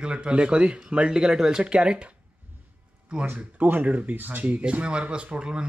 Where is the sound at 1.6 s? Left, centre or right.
Right.